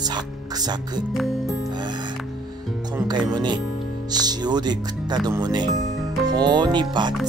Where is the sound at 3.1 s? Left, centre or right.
Centre.